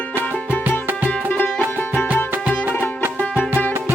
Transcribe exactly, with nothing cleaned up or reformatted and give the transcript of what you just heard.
(no speech)